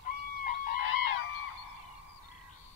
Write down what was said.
(no speech)